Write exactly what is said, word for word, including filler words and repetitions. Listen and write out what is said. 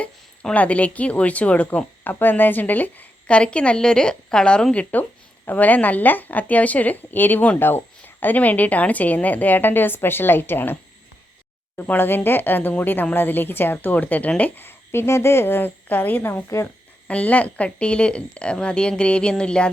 നമ്മൾ അതിലേക്ക് ഒഴിച്ചു കൊടുക്കും. അപ്പോൾ എന്താ വെച്ചിട്ടുണ്ടെങ്കിൽ കറിക്ക് നല്ലൊരു കളറും കിട്ടും, അതുപോലെ നല്ല അത്യാവശ്യം ഒരു എരിവും ഉണ്ടാവും. അതിന് വേണ്ടിയിട്ടാണ് ചെയ്യുന്നത്. ഇത് ഏട്ടന്റെ ഒരു സ്പെഷ്യൽ ഐറ്റമാണ്. മുളകിന്റെ അതും കൂടി നമ്മളതിലേക്ക് ചേർത്ത് കൊടുത്തിട്ടുണ്ട്. പിന്നെ അത് കറി നമുക്ക് നല്ല കട്ടിയിൽ അധികം ഗ്രേവിയൊന്നും ഇല്ലാതെ.